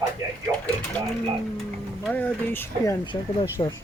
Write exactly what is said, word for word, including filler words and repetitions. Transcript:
Hmm, bayağı değişik bir yermiş arkadaşlar.